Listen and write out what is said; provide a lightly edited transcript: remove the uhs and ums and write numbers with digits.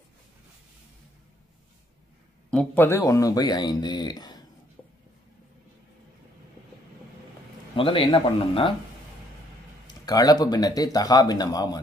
30 1/5. முதல்ல என்ன பண்ணணும்னா கலப்பு பின்னத்தை தகா பின்னமாக மாற்றணும்.